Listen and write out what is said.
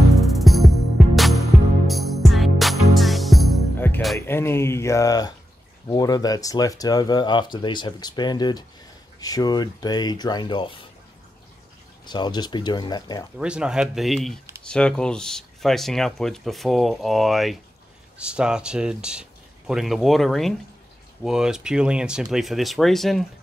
Okay, any water that's left over after these have expanded should be drained off. So I'll just be doing that now. The reason I had the circles facing upwards before I started putting the water in was purely and simply for this reason.